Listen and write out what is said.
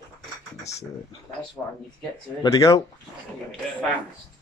That's it. That's what I need to get to. Ready, go. Fast.